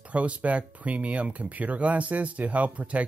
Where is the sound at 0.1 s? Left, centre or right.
Right.